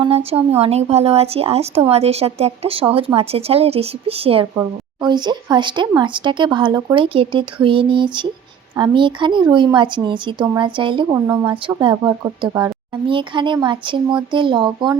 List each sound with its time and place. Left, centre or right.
0.3 s a woman's voice: right